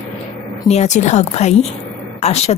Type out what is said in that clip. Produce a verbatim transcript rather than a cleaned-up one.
নিয়াজুল হক ভাই, আরশাদ।